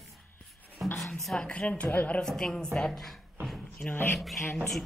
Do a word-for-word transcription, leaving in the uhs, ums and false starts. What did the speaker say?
Um, so I couldn't do a lot of things that, you know, I had planned to.